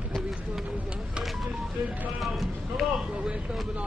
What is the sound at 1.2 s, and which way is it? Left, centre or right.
Vehicle, centre.